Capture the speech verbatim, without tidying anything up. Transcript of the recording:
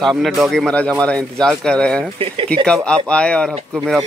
सामने डॉगी महाराज हमारा इंतजार कर रहे हैं कि कब आप आए और आपको मेरा।